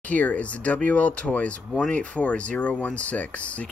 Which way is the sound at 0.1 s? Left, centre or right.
Left.